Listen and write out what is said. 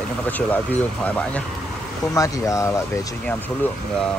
Chúng ta có trở lại video thoải mái nhé. Hôm nay thì lại về cho anh em số lượng.